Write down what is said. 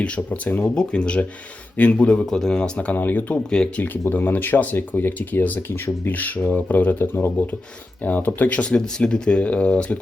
Більше про цей ноутбук, він буде викладений у нас на каналі YouTube, як тільки буде в мене час, як тільки я закінчу більш пріоритетну роботу. Тобто, якщо слідкувати.